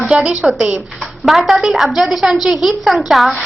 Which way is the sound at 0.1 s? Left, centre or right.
Centre.